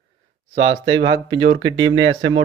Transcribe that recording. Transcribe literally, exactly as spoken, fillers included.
स्वास्थ्य विभाग पिंजौर की टीम ने S M O.